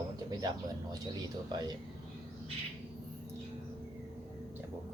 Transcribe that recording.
มันจะไม่ดำเหมือนหอยเชอรี่ทั่วไป แต่ผม